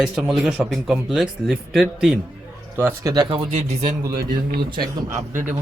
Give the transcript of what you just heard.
Eastern Mallika shopping complex, লিফটের 3। তো আজকে দেখাবো যে ডিজাইনগুলো, এই ডিজাইনগুলো হচ্ছে একদম আপডেট এবং